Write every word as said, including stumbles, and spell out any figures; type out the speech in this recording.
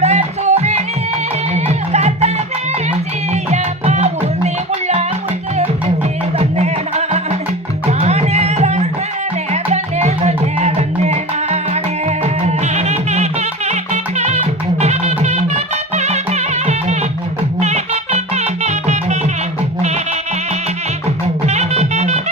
சூரியனே காத்த பேச்சியம்மா உறுதி உள்ள முத்து பேச்சு தன்னே நானே தானே தானே தன்னே தன்னே தன்னே நானே.